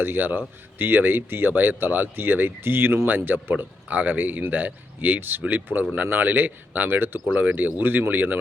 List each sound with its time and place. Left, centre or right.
0.0 s speech: right
3.5 s speech: right